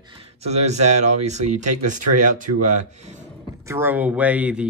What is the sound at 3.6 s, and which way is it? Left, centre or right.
Speech, centre.